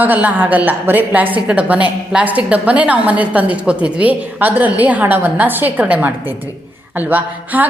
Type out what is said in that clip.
ಆಗೆಲ್ಲ ಹಾಗಲ್ಲ, ಬರೀ ಪ್ಲಾಸ್ಟಿಕ್ ಡಬ್ಬನೇ ನಾವು ಮನೇಲಿ ತಂದು ಇಟ್ಕೋತಿದ್ವಿ. ಅದರಲ್ಲಿ ಹಣವನ್ನು ಶೇಖರಣೆ ಮಾಡ್ತಿದ್ವಿ ಅಲ್ವಾ?